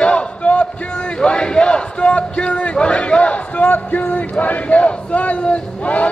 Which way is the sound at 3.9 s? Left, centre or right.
Left.